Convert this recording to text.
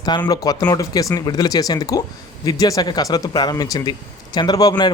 స్థానంలో కొత్త నోటిఫికేషన్ విడుదల చేసేందుకు విద్యాశాఖ కసరత్తు ప్రారంభించింది. చంద్రబాబు నాయుడు.